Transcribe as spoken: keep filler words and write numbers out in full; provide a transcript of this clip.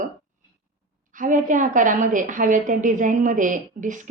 हव्या त्या आकारामध्ये, हव्या त्या डिझाईनमध्ये बिस्किट.